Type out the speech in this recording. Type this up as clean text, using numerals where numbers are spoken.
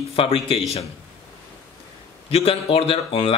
Fabrication. You can order online.